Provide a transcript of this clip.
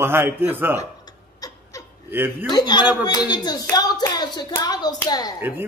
Hype this up. If you've never been to Showtime Chicago style. If you've